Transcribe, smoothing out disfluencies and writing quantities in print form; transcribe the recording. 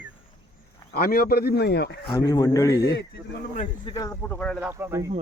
आम्ही अप्रतिम नाही आहोत. आम्ही मंडळी. फोटो काढायला आपला नाही.